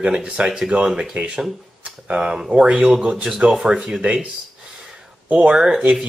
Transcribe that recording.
Going to decide to go on vacation, or you'll just go for a few days, or if